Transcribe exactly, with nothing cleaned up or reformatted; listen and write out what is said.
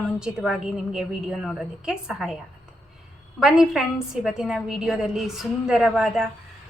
ಮುಂಚಿತವಾಗಿ ನಿಮಗೆ ವಿಡಿಯೋ ನೋಡೋದಕ್ಕೆ ಸಹಾಯ ಆಗುತ್ತೆ. ಬನ್ನಿ ಫ್ರೆಂಡ್ಸ್, ಇವತ್ತಿನ ವಿಡಿಯೋದಲ್ಲಿ ಸುಂದರವಾದ.